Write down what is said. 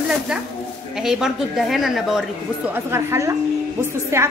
إزاي اهي برضو الدهانه أنا بوريكم. بصوا أصغر حله، بصوا الساعة.